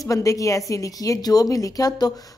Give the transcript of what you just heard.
बंदे की ऐसी लिखी है, जो भी लिखा तो।